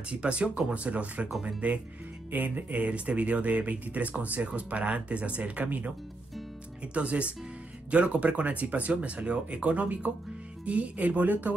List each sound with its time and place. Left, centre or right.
0.1 s speech: right